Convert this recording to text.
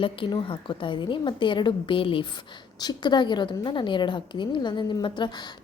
ಏಲಕ್ಕಿನೂ ಹಾಕ್ಕೋತಾ ಇದ್ದೀನಿ. ಮತ್ತು 2 bay leaf, ಚಿಕ್ಕದಾಗಿರೋದ್ರಿಂದ ನಾನು 2 ಹಾಕಿದ್ದೀನಿ. ಇಲ್ಲಾಂದರೆ ನಿಮ್ಮ ಹತ್ರ.